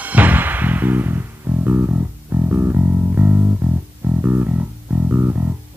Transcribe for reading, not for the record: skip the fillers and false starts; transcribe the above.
(no speech)